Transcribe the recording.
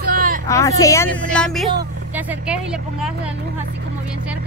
Ah, si ella la han visto. Te acerques y le pongas la luz así como bien cerca.